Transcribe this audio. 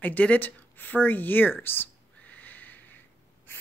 I did it for years.